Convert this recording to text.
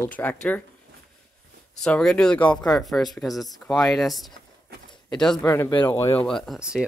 Tractor. So we're going to do the golf cart first because it's the quietest. It does burn a bit of oil, but let's see.